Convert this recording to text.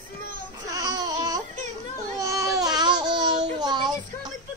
Small time.